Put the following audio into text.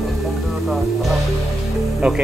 Okay.